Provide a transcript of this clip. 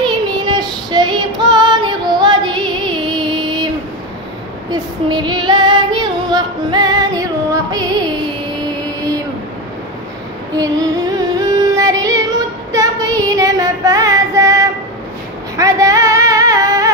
من الشيطان الرجيم. بسم الله الرحمن الرحيم. إن للمتقين مفازا حدائق.